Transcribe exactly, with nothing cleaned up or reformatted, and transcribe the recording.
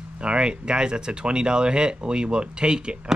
All right, guys, that's a twenty dollar hit. We will take it.